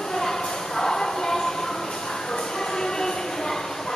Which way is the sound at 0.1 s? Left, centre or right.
Centre.